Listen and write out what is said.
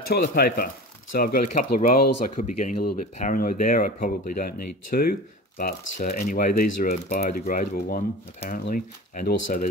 Toilet paper. So I've got a couple of rolls. I could be getting a little bit paranoid there. I probably don't need two. But anyway, these are a biodegradable one, apparently. And also they